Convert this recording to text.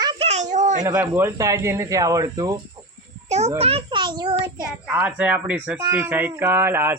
એને ભાઈ બોલતા હજી નથી આવડતું. આ છે આપણી સસ્તી સાયકલ. આ.